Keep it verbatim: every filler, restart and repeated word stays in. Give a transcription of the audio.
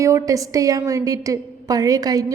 Test ചെയ്യാൻ വേണ്ടിയിട്ട് പഴയ കഴിഞ്ഞ.